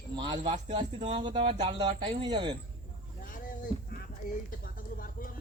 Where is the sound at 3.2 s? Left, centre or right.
Left.